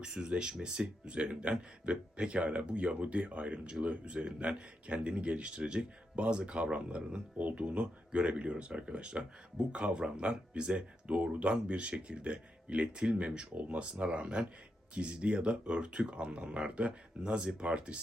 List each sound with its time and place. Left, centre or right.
0.0 s speech: centre